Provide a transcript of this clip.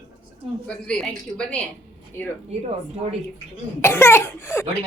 ಬಂದ್ರಿ, thank you. ಬನ್ನಿ, hero. Hero ಜೋಡಿ. ಜೋಡಿ.